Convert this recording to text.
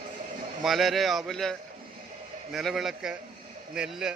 മലര്, അവല്, നിലവിളക്ക്, നെല്ല്.